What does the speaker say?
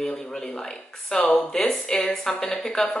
Really, really like. So this is something to pick up from.